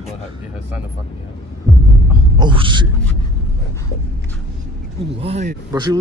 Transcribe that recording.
Get her son to fuck me up. Oh shit. You lying. Bro, she